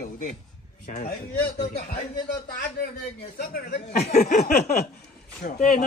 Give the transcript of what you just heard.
有的。还约到打这的，你三个人。对。